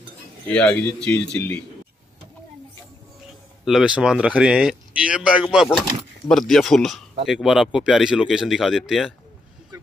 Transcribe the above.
ये आ गई जी चीज चिल्ली। लवे सामान रख रहे हैं, ये बैग में अपना भर दिया फुल। एक बार आपको प्यारी सी लोकेशन दिखा देते हैं।